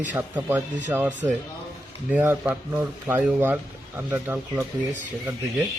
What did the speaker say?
7:35 আওয়ার্সে near Patnur flyover under Dalkhola PS, সেখান থেকে।